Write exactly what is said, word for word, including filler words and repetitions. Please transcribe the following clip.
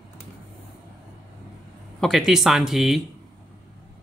OK，第三题。